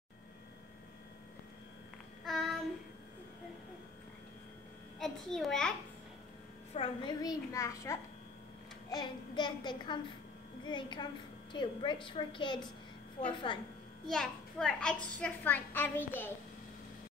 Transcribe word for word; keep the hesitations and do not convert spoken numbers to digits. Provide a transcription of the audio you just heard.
Um, a T-Rex. From Movie Mashup, and then, then come then come to Bricks for Kids for fun. Yes, for extra fun every day.